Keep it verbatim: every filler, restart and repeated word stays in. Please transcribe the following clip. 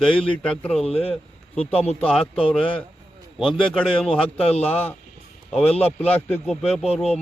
Daily ಟ್ರ್ಯಾಕ್ಟರಲ್ಲಿ ಸುತ್ತಮುತ್ತ ಹಾಕ್ತವ್ರೆ, ಒಂದೇ ಕಡೆ ಏನು ಹಾಕ್ತಾ ಇಲ್ಲ. ಅವೆಲ್ಲ ಪ್ಲಾಸ್ಟಿಕ್ಕು, ಪೇಪರು.